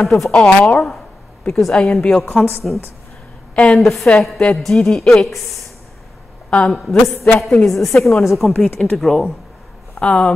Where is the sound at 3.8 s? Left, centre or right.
Centre.